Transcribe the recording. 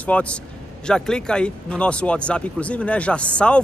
Fotos, já clica aí no nosso WhatsApp, inclusive, né? Já salva.